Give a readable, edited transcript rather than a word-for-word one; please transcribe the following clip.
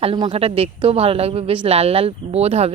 আলু মাখাটা দেখতেও ভালো লাগবে, বেশ লাল লাল বোধ হবে।